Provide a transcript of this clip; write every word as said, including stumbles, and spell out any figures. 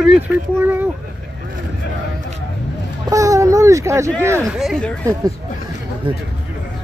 W three point oh. Oh, I know these guys again. Hey, there.